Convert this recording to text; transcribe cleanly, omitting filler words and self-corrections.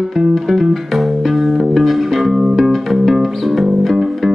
(no speech)